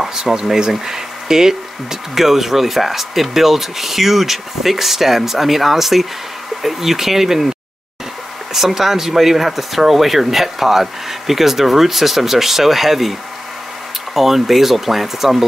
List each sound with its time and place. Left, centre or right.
0.1 s a sound: centre
0.5 s speech: centre
8.5 s speech: centre
14.1 s speech: centre